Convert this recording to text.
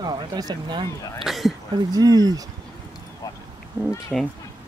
Oh, I thought you said 90. I was like, jeez. Okay.